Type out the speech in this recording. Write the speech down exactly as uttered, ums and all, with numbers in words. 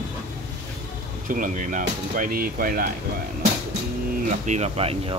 Nói chung là người nào cũng quay đi quay lại các bạn, nó cũng lặp đi lặp lại nhiều.